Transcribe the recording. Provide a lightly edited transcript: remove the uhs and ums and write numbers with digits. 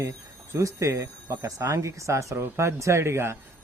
చూస్తే ఒక సాంఘిక శాస్త్ర ఉపాధ్యాయుడిగా.